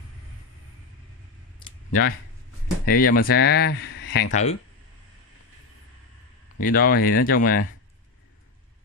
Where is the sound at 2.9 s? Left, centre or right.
Left.